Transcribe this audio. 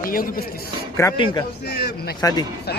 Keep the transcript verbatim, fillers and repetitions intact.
योगी पस्तीस. ग्राफ्टिंग का साधी?